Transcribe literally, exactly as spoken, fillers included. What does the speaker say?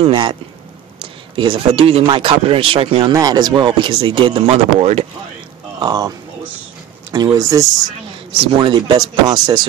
That, because if I do, they might copyright strike me on that as well, because they did the motherboard. Uh, anyways, this, this is one of the best processors.